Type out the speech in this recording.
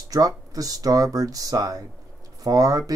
Struck the starboard side, far.